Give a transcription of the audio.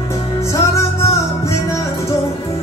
사랑 앞에 난도.